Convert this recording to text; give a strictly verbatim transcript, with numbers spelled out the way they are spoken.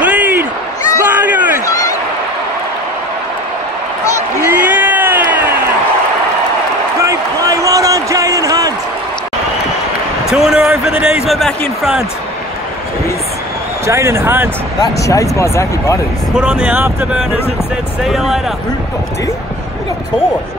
Lead! Spargo! Yeah! Great play, well done, Jaden Hunt. Two in a row for the D's, we're back in front. Jeez. Jaden Hunt. That chase by Zachy Butters. Put on the afterburners and said, see you later. Who did he? He got caught.